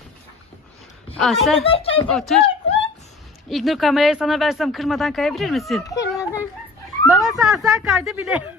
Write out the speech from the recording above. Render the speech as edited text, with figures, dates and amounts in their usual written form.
Ahsen otur. İlknur, kamerayı sana versem kırmadan kayabilir misin? Kırmadan. Babası Ahsen kaydı bile.